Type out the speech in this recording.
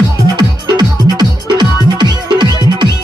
(no speech)